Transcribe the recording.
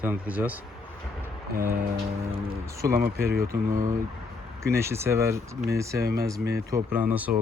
Tanıtacağız. Sulama periyotunu, güneşi sever mi, sevmez mi, toprağı nasıl